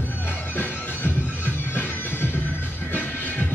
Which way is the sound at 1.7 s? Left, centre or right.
Left.